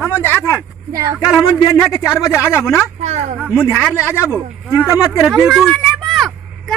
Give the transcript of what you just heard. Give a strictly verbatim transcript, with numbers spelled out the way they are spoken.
हमन जात हन, कल हमन बिहनिया के चार बजे आ जाबो ना, मुंधियार ले आ जाबो, चिंता मत कर बिल्कुल।